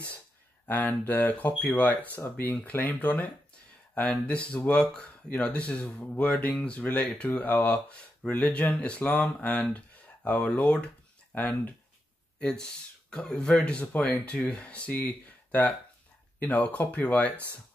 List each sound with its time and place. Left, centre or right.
0.7 s speech: left
4.3 s speech: left
12.4 s speech: centre